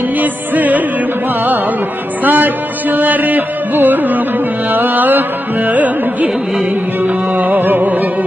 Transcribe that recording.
Sırmal, saçları burmalım geliyor.